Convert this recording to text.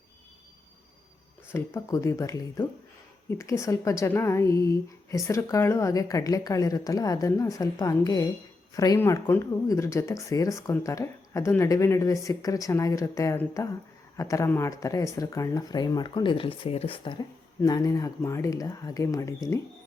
ಸ್ವಲ್ಪ ಕುದಿ ಬರಲಿ ಇದು. ಇದಕ್ಕೆ ಸ್ವಲ್ಪ ಜನ ಈ ಹೆಸರು ಕಾಳು ಹಾಗೆ ಕಡಲೆಕಾಳು ಇರುತ್ತಲ್ಲ, ಅದನ್ನು ಸ್ವಲ್ಪ ಹಂಗೆ ಫ್ರೈ ಮಾಡಿಕೊಂಡು ಇದ್ರ ಜೊತೆಗೆ ಸೇರಿಸ್ಕೊತಾರೆ. ಅದು ನಡುವೆ ನಡುವೆ ಸಿಕ್ಕರೆ ಚೆನ್ನಾಗಿರುತ್ತೆ ಅಂತ ಆ ಥರ ಮಾಡ್ತಾರೆ. ಹೆಸರು ಕಾಳನ್ನ ಫ್ರೈ ಮಾಡ್ಕೊಂಡು ಇದರಲ್ಲಿ ಸೇರಿಸ್ತಾರೆ. ನಾನೇನು ಹಾಗೆ ಮಾಡಿಲ್ಲ, ಹಾಗೆ ಮಾಡಿದ್ದೀನಿ.